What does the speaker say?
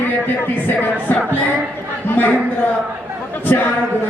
33 second संपले. महेंद्र 4 गुणा.